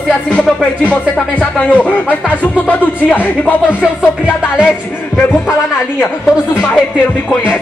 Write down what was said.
Assim como eu perdi, você também já ganhou. Mas tá junto todo dia, igual você eu sou cria da leste. Pergunta lá na linha, todos os marreteiros me conhecem.